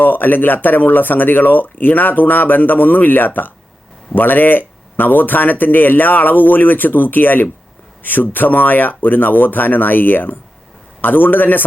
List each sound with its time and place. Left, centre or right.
0.0 s speech: left